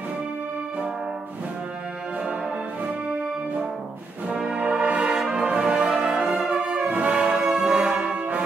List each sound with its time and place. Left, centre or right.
4.5 s brass instrument: right
5.0 s brass instrument: centre
6.9 s brass instrument: right
7.3 s brass instrument: centre
7.7 s brass instrument: centre